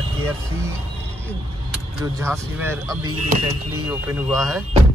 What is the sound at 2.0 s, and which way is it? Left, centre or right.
Speech, centre.